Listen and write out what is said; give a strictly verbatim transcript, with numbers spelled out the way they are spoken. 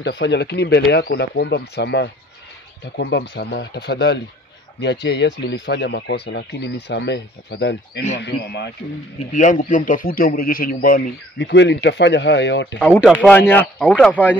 Nitafanya, lakini mbele yako nakuomba msamaha, nakuomba msamaha tafadhali, niachie. Yes, nilifanya makosa, lakini nisamehe tafadhali. Enda uambie mama yake. Bibi yangu pia mtafute umrejeshe nyumbani. Ni kweli nitafanya haya yote. Hautafanya, hautafanya.